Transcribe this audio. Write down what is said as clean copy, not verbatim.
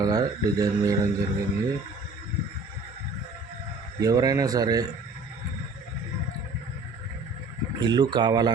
Design వేయడం జరిగింది. ఎవరైనా సరే ఇల్లు కావాల.